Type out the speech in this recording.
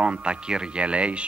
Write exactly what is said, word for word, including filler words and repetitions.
Τα Κύριε.